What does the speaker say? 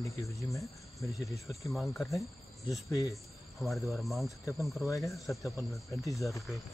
की वजह में मेरे से रिश्वत की मांग कर रहे हैं, जिस पे हमारे द्वारा मांग सत्यापन करवाया गया। सत्यापन में 35,000 रुपये।